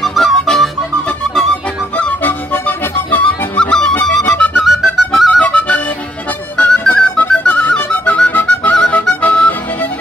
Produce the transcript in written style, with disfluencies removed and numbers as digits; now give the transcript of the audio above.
(no speech)